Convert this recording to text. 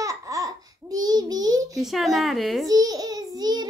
BB. கிஷானாரு? 0.